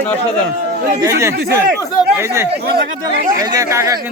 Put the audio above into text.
অসাধারণ। এই যে এই যে এই যে কাকা।